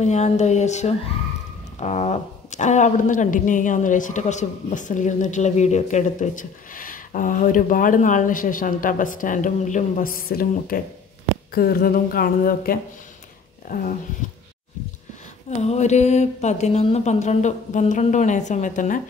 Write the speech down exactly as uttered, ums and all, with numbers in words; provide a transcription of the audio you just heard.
ഞാൻ എന്താ വിചാരിച്ചു, അവിടുന്ന് കണ്ടിന്യൂ ചെയ്യാമെന്ന് വിചാരിച്ചിട്ട് കുറച്ച് ബസ്സിൽ ഇരുന്നിട്ടുള്ള വീഡിയോ ഒക്കെ എടുത്ത് വെച്ചു. ഒരുപാട് നാളിന് ശേഷമാണ് കേട്ടോ ബസ് സ്റ്റാൻഡിലും ബസ്സിലും ഒക്കെ കയറുന്നതും കാണുന്നതൊക്കെ. ഒരു പതിനൊന്ന് പന്ത്രണ്ട് പന്ത്രണ്ട് മണിയായ സമയത്ത് തന്നെ.